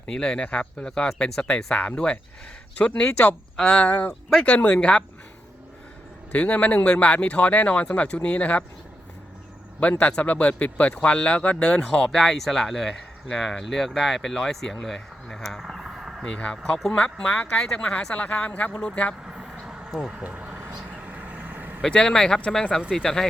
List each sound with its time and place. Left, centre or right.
0.0 s speech: centre
6.3 s speech: left
10.0 s speech: left; by 15.6 s centre
15.6 s a sound: centre
16.2 s speech: centre
19.2 s vehicle: centre
19.5 s a sound: centre
20.2 s vehicle: right
21.8 s speech: centre